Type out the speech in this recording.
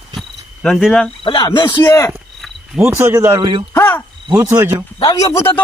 રંજીલાલ. એટલે અમે છીએ. ભૂત સોજો દારૂડિયો. હા. ભૂત સોજો. દારૂ ભૂત.